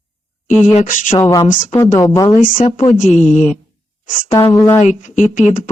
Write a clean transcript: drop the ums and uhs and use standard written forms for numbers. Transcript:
І якщо вам сподобалися події, став лайк і підписуйся.